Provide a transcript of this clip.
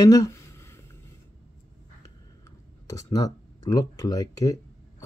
Does not look like it.